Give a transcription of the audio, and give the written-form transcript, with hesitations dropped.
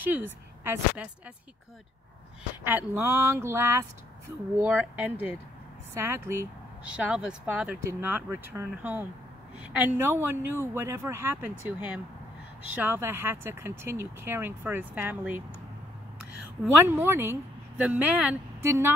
Shoes as best as he could. At long last, the war ended. Sadly, Shalva's father did not return home, and no one knew whatever happened to him. Shalva had to continue caring for his family. One morning, the man did not